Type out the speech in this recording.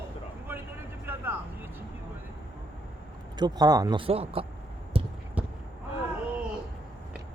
중거리 때릴 준비한다. 저 바람 안 넣었어 아까?